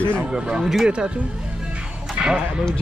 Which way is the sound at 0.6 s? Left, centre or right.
Centre.